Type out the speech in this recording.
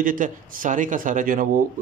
जाता है, सारे का सारा जो है ना वो।